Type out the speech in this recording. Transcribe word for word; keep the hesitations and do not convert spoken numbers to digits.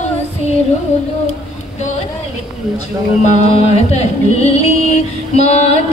సిరులు దొరలించు మా తల్లి మా.